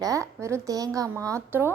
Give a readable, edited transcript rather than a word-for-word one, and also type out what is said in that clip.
வெறும் தேங்காய் மாத்திரம்.